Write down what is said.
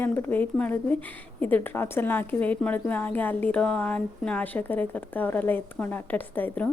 ಅಂದ್ಬಿಟ್ಟು ವೆಯ್ಟ್ ಮಾಡಿದ್ವಿ. ಇದು ಡ್ರಾಪ್ಸ್ ಎಲ್ಲ ಹಾಕಿ ವೆಯ್ಟ್ ಮಾಡಿದ್ವಿ. ಹಾಗೆ ಅಲ್ಲಿರೋ ಆಶಾ ಕಾರ್ಯಕರ್ತ ಅವರೆಲ್ಲ ಎತ್ಕೊಂಡು ಆಟಾಡಿಸ್ತಾಯಿದ್ರು.